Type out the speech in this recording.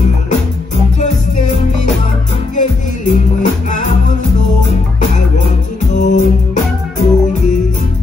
Just tell me what you're dealing with. I wanna know, I want to know. Oh yes.